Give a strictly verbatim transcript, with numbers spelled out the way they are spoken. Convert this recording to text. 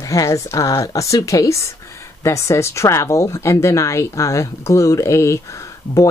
Has uh, a suitcase that says travel, and then I uh, glued a boy.